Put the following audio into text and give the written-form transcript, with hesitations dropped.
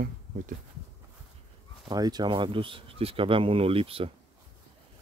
Uite, aici am adus, știți că aveam unul lipsă.